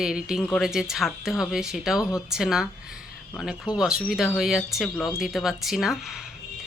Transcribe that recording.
Editing করে যে ছাড়তে হবে সেটাও হচ্ছে না, মানে খুব অসুবিধা হয়ে যাচ্ছে, ব্লগ দিতে পারছি না।